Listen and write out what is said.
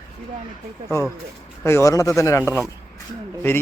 ഇതാണ് ഇപ്പോഴത്തെ. ഓ, ഒരെണ്ണത്തെ തന്നെ രണ്ടെണ്ണം.